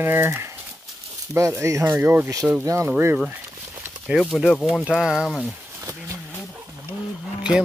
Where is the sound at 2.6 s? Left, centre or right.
Right.